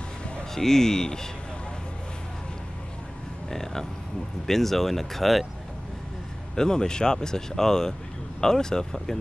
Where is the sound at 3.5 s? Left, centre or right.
Centre.